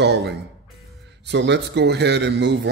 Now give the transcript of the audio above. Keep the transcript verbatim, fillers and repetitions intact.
Installing. So let's go ahead and move on.